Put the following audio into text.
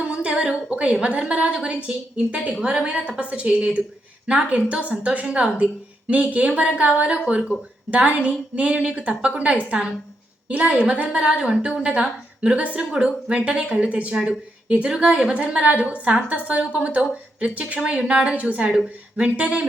ముందెవరు ఒక యమధర్మరాజు గురించి ఇంతటి ఘోరమైన తపస్సు చేయలేదు. నాకెంతో సంతోషంగా ఉంది. నీకేం వరం కావాలో కోరుకో, దానిని నేను నీకు తప్పకుండా ఇస్తాను. ఇలా యమధర్మరాజు అంటూ ఉండగా మృగశృంగుడు వెంటనే కళ్ళు తెరిచాడు. ఎదురుగా యమధర్మరాజు శాంత స్వరూపముతో ప్రత్యక్షమై ఉన్నాడని చూశాడు. వెంటనే.